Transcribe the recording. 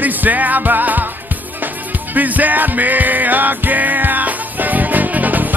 December, visit me again.